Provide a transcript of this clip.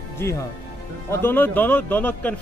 जी हाँ, और दोनों दोनों दोनों।